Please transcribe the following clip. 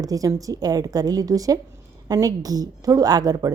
અડધી ચમચી એડ કરી લીધું છે અને ઘી થોડું આગળ પડતું.